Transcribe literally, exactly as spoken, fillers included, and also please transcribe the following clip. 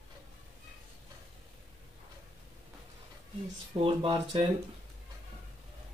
Four bar chain.